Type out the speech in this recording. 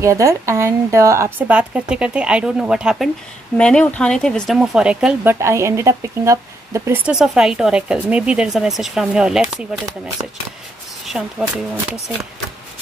Together and आपसे बात करते करते I don't know what happened, मैंने उठाने थे wisdom of oracle, but I ended up picking up the Priestess of Right oracle. Maybe there is a message from here. Let's see what is the message. Shant, what do you want to say?